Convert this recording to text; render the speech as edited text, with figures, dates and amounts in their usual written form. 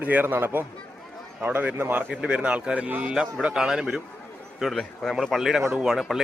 ചേർന്നാണ്. അപ്പോൾ അവിടെ വരുന്ന മാർക്കറ്റിൽ വരുന്ന ആൾക്കാരെല്ലാം ഇവിടെ കാണാനും വരും. കേട്ടില്ലേ? അപ്പോൾ നമ്മൾ പള്ളിയുടെ അങ്ങോട്ട് പോവാണ്. പള്ളി.